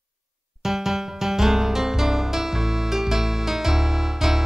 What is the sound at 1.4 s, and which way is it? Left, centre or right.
Music, centre.